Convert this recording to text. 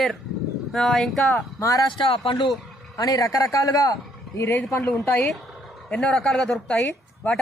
ఇంకా మహారాష్ట్ర పండ్లు అని రకరకాలుగా ఈ రేగి పండ్లు ఉంటాయి. ఎన్నో రకాలుగా దొరుకుతాయి. వాటి.